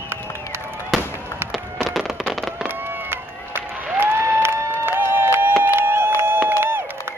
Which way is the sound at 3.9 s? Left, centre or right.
Right.